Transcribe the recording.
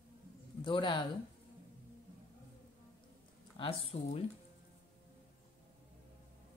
Dorado, azul.